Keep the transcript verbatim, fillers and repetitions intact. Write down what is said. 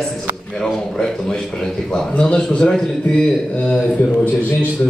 К мировому проекту «Ночь пожирателей рекламы». На «Ночь пожирателей» ты, э, в первую очередь, женщина.